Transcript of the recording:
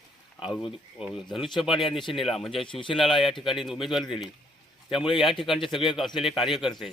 धनुष्यबाण या निशाणीला म्हणजे शिवसेनेला या ठिकाणी उमेदवारी दिली. त्यामुळे या ठिकाणचे सगळे असलेले कार्यकर्ते.